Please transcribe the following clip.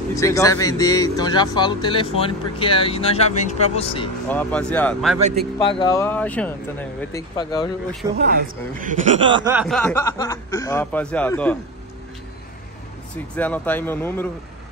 Se você quiser vender, então já fala o telefone, porque aí nós já vende pra você. Ó, rapaziada. Mas vai ter que pagar a janta, né? Vai ter que pagar o churrasco. Ó, rapaziada, ó. Se quiser anotar aí meu número,